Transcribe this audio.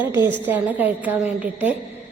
ടേസ്റ്റാണ് കഴിക്കാൻ വേണ്ടിയിട്ട്.